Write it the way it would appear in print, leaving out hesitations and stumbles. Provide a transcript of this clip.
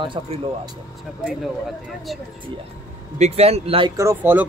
छपरी लोग आते हैं। छपरी लोग आते हैं। अच्छा। Big fan, like करो, फॉलो।